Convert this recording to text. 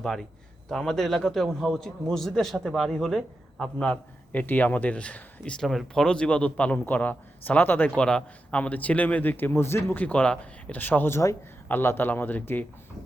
বাড়ি। তো আমাদের এলাকাতেও এমন হওয়া উচিত, মসজিদের সাথে বাড়ি হলে আপনার এটি আমাদের ইসলামের ফরজ ইবাদত পালন করা, সালাত আদায় করা, আমাদের ছেলে মেয়েদেরকে মসজিদমুখী করা, এটা সহজ হয়। আল্লাহ তাআলা আমাদেরকে।